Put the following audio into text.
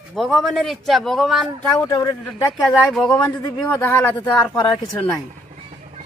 ভগবানের ইচ্ছা, ভগবান ঠাকুর ঠাকুর ডাকা যায়, ভগবান যদি বিপদ হালাতে তো আর করার কিছু নাই।